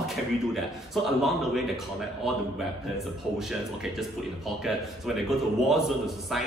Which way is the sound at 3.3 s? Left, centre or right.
Centre.